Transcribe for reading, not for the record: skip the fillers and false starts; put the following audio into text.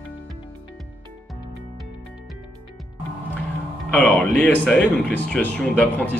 Alors, les SAE, donc les situations d'apprentissage